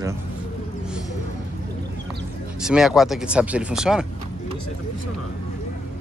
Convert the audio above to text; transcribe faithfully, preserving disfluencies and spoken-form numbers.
Esse sessenta e quatro aqui, sabe se ele funciona? Esse aí tá funcionando.